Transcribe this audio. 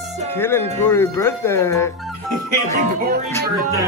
Kaylin Corey birthday. Kaylin Corey birthday.